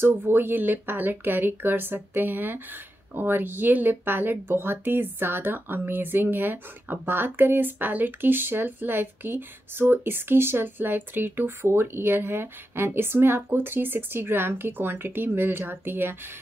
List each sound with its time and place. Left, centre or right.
0.0 s a woman's voice: right